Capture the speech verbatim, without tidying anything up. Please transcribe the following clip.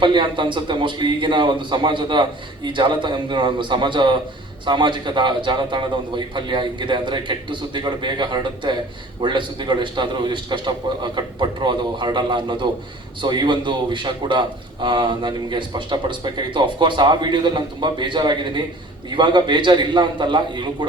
ವೈಫಲ್ಯ ಅಂತ ಅನ್ಸುತ್ತೆ ಮೋಸ್ಟ್ಲಿ ಈಗಿನ ಒಂದು ಸಮಾಜದ ಈ ಜಾಲತಾಣ, ಸಮಾಜ ಸಾಮಾಜಿಕ ದಾ- ಜಾಲತಾಣದ ಒಂದು ವೈಫಲ್ಯ ಹಿಂಗಿದೆ ಅಂದ್ರೆ, ಕೆಟ್ಟ ಸುದ್ದಿಗಳು ಬೇಗ ಹರಡುತ್ತೆ, ಒಳ್ಳೆ ಸುದ್ದಿಗಳು ಎಷ್ಟಾದ್ರೂ ಎಷ್ಟು ಕಷ್ಟ ಕಟ್ಪಟ್ರು ಅದು ಹರಡಲ್ಲ ಅನ್ನೋದು. ಸೊ ಈ ಒಂದು ವಿಷಯ ಕೂಡ ನಾನು ನಿಮಗೆ ಸ್ಪಷ್ಟಪಡಿಸ್ಬೇಕಾಗಿತ್ತು. ಅಫ್ಕೋರ್ಸ್ ಆ ವಿಡಿಯೋದಲ್ಲಿ ನಾನು ತುಂಬಾ ಬೇಜಾರಾಗಿದ್ದೀನಿ. ಇವಾಗ ಬೇಜಾರಿಲ್ಲ ಅಂತಲ್ಲ, ಈಗಲೂ ಕೂಡ.